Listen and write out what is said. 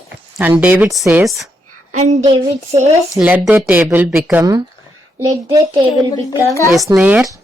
And David says, And David says, let their table become let their table become a snare.